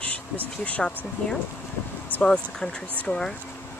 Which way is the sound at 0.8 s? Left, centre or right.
Centre.